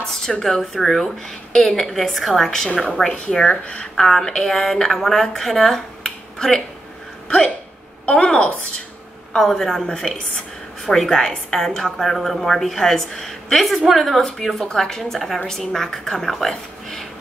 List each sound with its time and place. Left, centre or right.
0.0 s a woman's voice: centre
3.9 s a woman's voice: centre
9.3 s a woman's voice: centre